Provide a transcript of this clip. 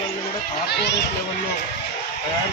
కూడా కార్పొరేట్ లెవెల్లో తయారు.